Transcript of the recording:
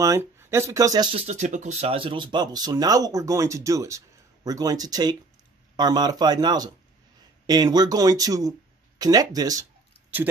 Line. That's because that's just the typical size of those bubbles. So now what we're going to do is we're going to take our modified nozzle and we're going to connect this to